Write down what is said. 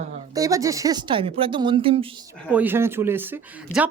তো এবার যে শেষ টাইমে পুরো একদম অন্তিম পজিশনে চলে এসেছে, যা।